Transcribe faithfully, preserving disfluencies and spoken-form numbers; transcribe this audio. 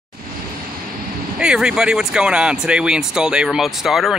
Hey everybody, what's going on? Today we installed a remote starter.